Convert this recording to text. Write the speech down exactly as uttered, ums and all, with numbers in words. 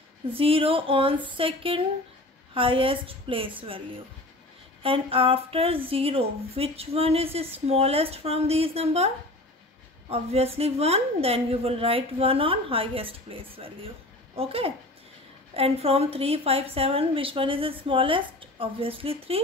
zero on second highest place value. And after zero, which one is the smallest from these number? Obviously one. Then you will write one on highest place value. Okay. And from three, five, seven, which one is the smallest? Obviously three.